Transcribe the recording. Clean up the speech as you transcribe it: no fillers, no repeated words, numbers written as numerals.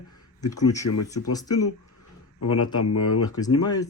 Відкручуємо цю пластину, вона там легко знімається.